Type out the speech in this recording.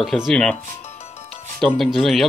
Because, you know, don't think there's any